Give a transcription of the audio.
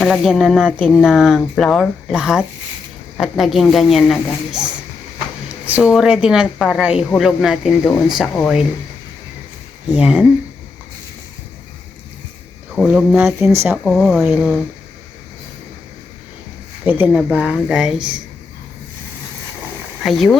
Nalagyan na natin ng flour lahat at naging ganyan na, guys. So, ready na para ihulog natin doon sa oil. Yan. Hulog natin sa oil. Pwede na ba, guys? Ayun.